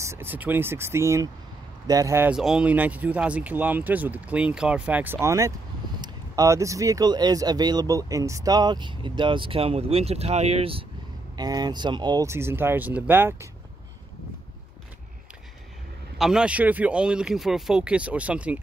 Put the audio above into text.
It's a 2016 that has only 92,000 kilometers with a clean Carfax on it. This vehicle is available in stock. It does come with winter tires and some all-season tires in the back. I'm not sure if you're only looking for a Focus or something